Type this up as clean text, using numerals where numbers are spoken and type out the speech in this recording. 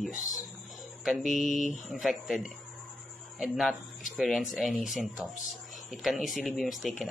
Can be infected and not experience any symptoms. It can easily be mistaken.